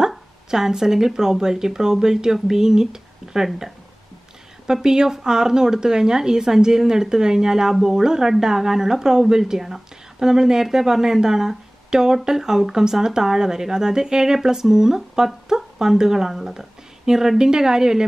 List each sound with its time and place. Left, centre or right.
0.0 s speech: centre
4.8 s speech: centre